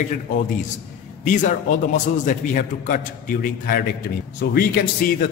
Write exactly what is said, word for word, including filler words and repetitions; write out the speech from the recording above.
All these. These are all the muscles that we have to cut during thyroidectomy. So we can see the